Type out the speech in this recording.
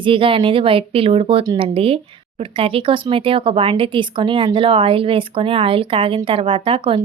ఈజీగా అనేది white peel ఊడిపోతుందండి. ఇప్పుడు కర్రీ కోసం అయితే ఒక బాండి తీసుకొని అందులో ఆయిల్ వేసుకొని ఆయిల్ కాగిన తర్వాత కొంచెం.